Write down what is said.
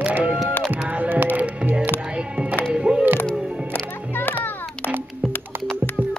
Holla if you like this.